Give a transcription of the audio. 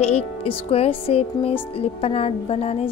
एक square shape में Lippan art बनाने।